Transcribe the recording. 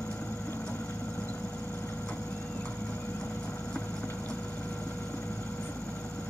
(no speech)